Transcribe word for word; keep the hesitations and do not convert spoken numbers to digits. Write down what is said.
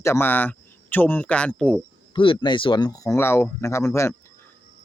จะมาชมการปลูกพืชในสวนของเรานะครับเพื่อนๆ